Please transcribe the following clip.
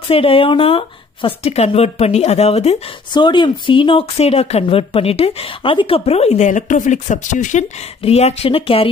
அயானா first convert பண்ணி, அதாவது sodium ஃபீனாக்சைடா convert பண்ணிட்டு அதுக்கப்புறம் இந்த எலக்ட்ரோஃபிலிக் சப்ஸ்டிடியூஷன் ரியாக்ஷனை கேரி